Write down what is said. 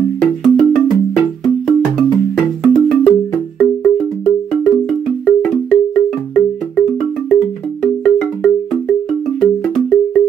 (no speech)